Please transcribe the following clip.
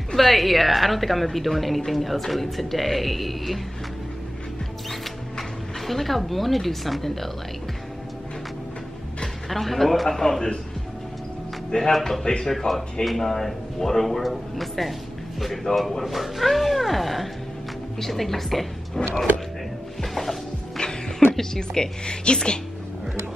But yeah, I don't think I'm gonna be doing anything else really today. I feel like I want to do something though. Like, I don't have You know what? I found this. They have a place here called K9 Water World. What's that? Like a dog water park. Ah, you should take Yusuke. I was like, damn. Where's Yusuke? Yusuke.